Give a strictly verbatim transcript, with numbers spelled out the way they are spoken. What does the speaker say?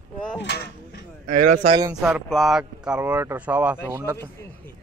এরা silencer, plug, carburettor সব আছে হোন্ডাতে।